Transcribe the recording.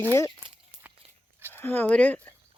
അവർ.